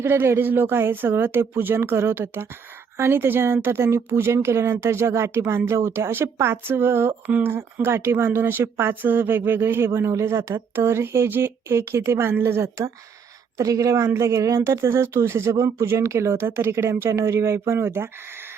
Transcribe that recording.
इकडे लेडीज लोक आहेत, सगळं ते पूजन करत होत्या. आणि त्याच्यानंतर त्यांनी पूजन केल्यानंतर ज्या गाठी बांधल्या होत्या, असे पाच गाठी बांधून असे पाच वेगवेगळे हे बनवले जातात. तर हे जे एक इथे बांधलं जातं, तर इकडे बांधलं गेल्यानंतर तसंच तुळशीचं पण पूजन केलं होतं. तर इकडे आमच्या नवरीबाई पण होत्या.